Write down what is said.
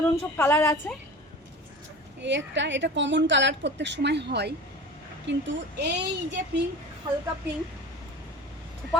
সব কালার আছে। এই একটা, এটা কমন কালার প্রত্যেক সময় হয়, কিন্তু এই যে পিঙ্ক, হালকা পিঙ্ক। থোপা।